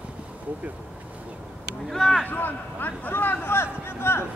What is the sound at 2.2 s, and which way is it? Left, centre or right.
Speech, left.